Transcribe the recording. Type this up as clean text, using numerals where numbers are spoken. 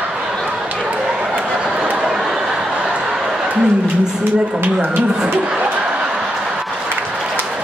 咩意思咧？咁樣？